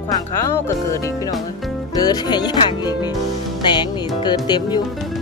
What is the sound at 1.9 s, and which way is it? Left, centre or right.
Music, centre.